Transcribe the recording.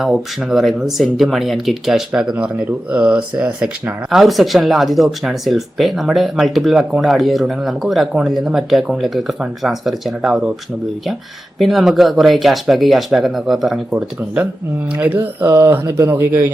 Option എന്ന് പറയുന്നത് send money and get cash back എന്ന് പറഞ്ഞൊരു സെക്ഷനാണ്. ആ ഒരു സെക്ഷനിലെ ആദ്യത്തെ ഓപ്ഷനാണ് സെൽഫ് പേ. നമ്മുടെ multiple account add ചെയ്തിട്ടുണ്ടെങ്കിൽ നമുക്ക് ഒരു അക്കൗണ്ടിൽ നിന്ന് മറ്റേ അക്കൗണ്ടിലേക്കൊക്കെ ഫണ്ട് ട്രാൻസ്ഫർ ചെയ്യാനായിട്ട് ആ ഒരു ഓപ്ഷൻ ഉപയോഗിക്കാം. പിന്നെ നമുക്ക് കുറേ cash back cash back എന്നൊക്കെ പറഞ്ഞ് കൊടുത്തിട്ടുണ്ട്. ഇത് ഇപ്പോൾ നോക്കിക്കഴിഞ്ഞാൽ.